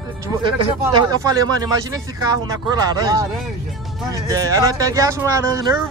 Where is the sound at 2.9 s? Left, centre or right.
Centre.